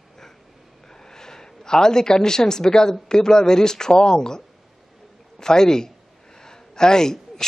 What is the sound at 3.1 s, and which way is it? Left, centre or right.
A woman's voice, left.